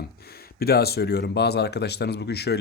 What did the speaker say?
Bir daha söylüyorum. Bazı arkadaşlarınız bugün şöyle.